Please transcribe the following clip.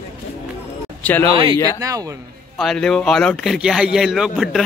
चलो भैया कितना ओवर में? और देखो ऑल आउट करके आई है लोग, बट।